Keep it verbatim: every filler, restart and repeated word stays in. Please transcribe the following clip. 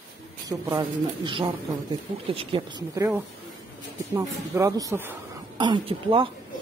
Все правильно. И жарко в этой курточке. Я посмотрела, пятнадцать градусов тепла.